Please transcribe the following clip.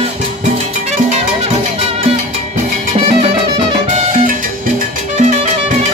(no speech)